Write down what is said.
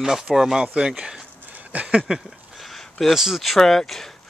Enough for them, I don't think. But this is a track.